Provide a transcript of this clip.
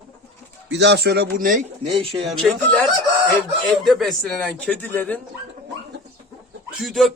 Bir daha söyle, bu ne? Ne işe yarıyor? Kediler evde beslenen kedilerin tüy.